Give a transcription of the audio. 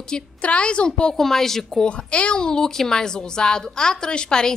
Traz um pouco mais de cor, é um look mais ousado, a transparência.